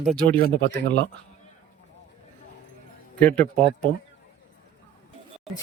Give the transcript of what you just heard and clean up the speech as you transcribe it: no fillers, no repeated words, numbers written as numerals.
இந்த ஜோடி வந்து பார்த்தீங்கன்னா கேட்டு பார்ப்போம்.